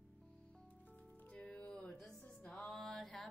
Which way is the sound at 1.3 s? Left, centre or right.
Left.